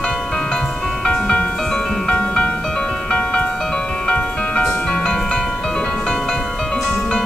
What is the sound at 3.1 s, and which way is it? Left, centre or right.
Music, left.